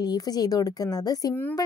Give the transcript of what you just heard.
Leaf ചെയ്ത് കൊടുക്കുന്നത്. Simple.